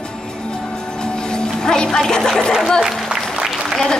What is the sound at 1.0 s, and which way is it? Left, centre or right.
Music, centre.